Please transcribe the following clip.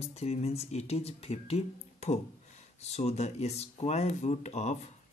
3 means it is 54. So the square root of